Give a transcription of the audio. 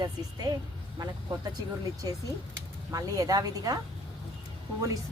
ఇస్తే మనకు కొత్త చిగుర్లు ఇచ్చేసి మళ్ళీ యథావిధిగా పువ్వులు ఇస్తుంది.